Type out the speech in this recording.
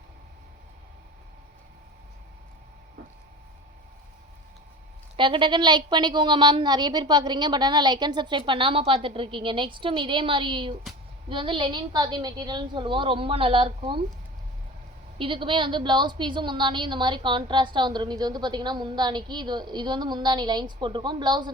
டக்கு டக்குன்னு லைக் பண்ணிக்கோங்க மேம். நிறைய பேர் பார்க்குறீங்க, பட் ஆனால் like and subscribe பண்ணாமல் பார்த்துட்டு இருக்கீங்க. நெக்ஸ்ட்டும் இதே மாதிரி இது வந்து லெனின் காதி மெட்டீரியல்னு சொல்லுவோம். ரொம்ப நல்லாயிருக்கும். இதுக்குமே வந்து ப்ளவுஸ் பீஸும் முந்தானியும் இந்த மாதிரி கான்ட்ராஸ்ட்டாக வந்துடும். இது வந்து பார்த்திங்கன்னா முந்தானிக்கு இது வந்து முந்தானி லைன்ஸ் போட்டிருக்கோம். ப்ளவுஸ்.